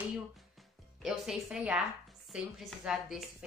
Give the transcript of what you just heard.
Eu sei frear sem precisar desse freio.